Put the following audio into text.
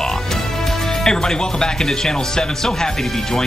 Hey everybody, welcome back into Channel 7. So happy to be joined.